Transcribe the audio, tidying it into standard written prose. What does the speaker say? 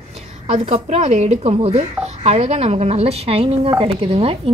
அதுக்கப்புறம் அதை எடுக்கும்போது அழகாக நமக்கு நல்ல ஷைனிங்காக கிடைக்குதுங்க.